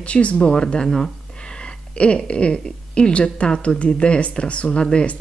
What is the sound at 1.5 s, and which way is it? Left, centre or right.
A woman's voice, left.